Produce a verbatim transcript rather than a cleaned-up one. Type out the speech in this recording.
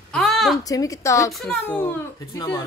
아! 너무 재밌겠다. 대추나무. 대추나무.